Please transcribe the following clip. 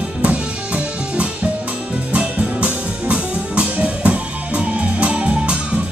(no speech)